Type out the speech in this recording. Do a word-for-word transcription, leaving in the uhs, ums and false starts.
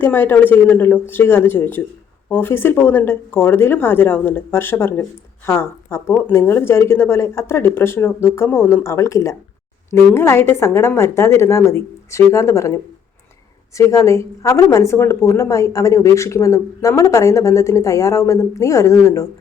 കൃത്യമായിട്ട് അവൾ ചെയ്യുന്നുണ്ടല്ലോ? ശ്രീകാന്ത് ചോദിച്ചു. ഓഫീസിൽ പോകുന്നുണ്ട്, കോടതിയിലും ഹാജരാവുന്നുണ്ട്, വർഷ പറഞ്ഞു. ഹാ, അപ്പോൾ നിങ്ങൾ വിചാരിക്കുന്ന പോലെ അത്ര ഡിപ്രഷനോ ദുഃഖമോ ഒന്നും അവൾക്കില്ല. നിങ്ങളായിട്ട് സങ്കടം വരുത്താതിരുന്നാൽ മതി, ശ്രീകാന്ത് പറഞ്ഞു. ശ്രീകാന്തേ, അവൾ മനസ്സുകൊണ്ട് പൂർണ്ണമായി അവനെ ഉപേക്ഷിക്കുമെന്നും നമ്മൾ പറയുന്ന ബന്ധത്തിന് തയ്യാറാവുമെന്നും നീ കരുതുന്നുണ്ടോ?